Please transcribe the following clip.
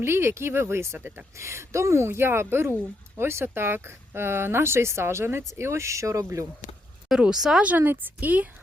В якій ви висадите. Тому я беру ось отак наш саженець і ось що роблю. Беру саженець і